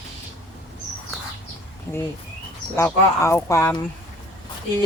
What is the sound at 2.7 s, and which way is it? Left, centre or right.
Speech, centre.